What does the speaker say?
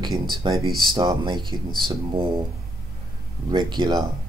Looking to maybe start making some more regular